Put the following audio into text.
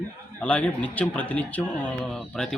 అలాగే నిత్యం ప్రతినిత్యం ప్రతి.